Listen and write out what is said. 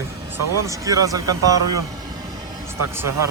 Салон, шкіра з алькантарою. Ось так все гарно.